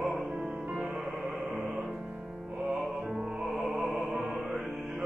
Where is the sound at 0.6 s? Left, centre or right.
Right.